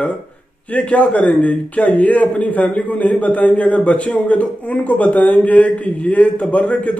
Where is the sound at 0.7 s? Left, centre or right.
Left.